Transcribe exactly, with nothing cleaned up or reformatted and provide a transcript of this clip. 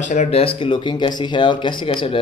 माशाल्लाह ड्रेस की लुकिंग कैसी है और कैसे कैसे।